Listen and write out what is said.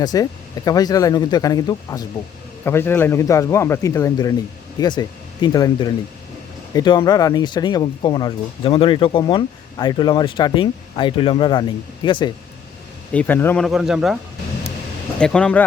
আছে, ক্যাপাসিটার লাইনও কিন্তু এখানে কিন্তু আসবো, ক্যাপাসিটার লাইনও কিন্তু আসবো। আমরা তিনটা লাইন ধরে নিই, ঠিক আছে, তিনটা লাইন ধরে নিই। এটাও আমরা রানিং, স্টার্টিং এবং কমন আসবো। যেমন ধরুন এটাও কমন, আর এটা হলো আমার স্টার্টিং, আর এটা হলো আমরা রানিং, ঠিক আছে। এই ফ্যানেরও মনে করেন যে আমরা এখন আমরা।